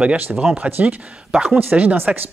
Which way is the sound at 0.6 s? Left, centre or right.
Right.